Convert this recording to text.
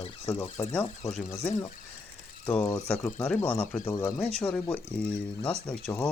Садок підняв, положив на землю, то ця крупна риба, вона придавила меншу рибу, і внаслідок чого.